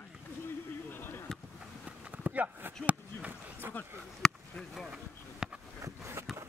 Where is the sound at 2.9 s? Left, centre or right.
Right.